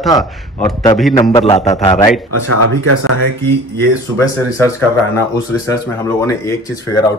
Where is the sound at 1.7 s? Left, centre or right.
Centre.